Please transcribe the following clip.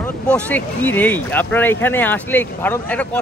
ভারতবর্ষে কি নেই, আপনারা এখানে আসলে ভারত একটা।